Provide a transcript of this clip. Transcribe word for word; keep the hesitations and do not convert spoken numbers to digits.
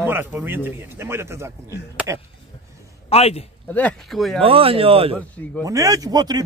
Moraš promijeniti riječ, nemoj da te zakunim. E. Ajde. Rekao ja. Manje, Aljo. Ma neću, gotovo.